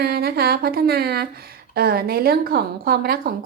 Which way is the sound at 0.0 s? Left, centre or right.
Right.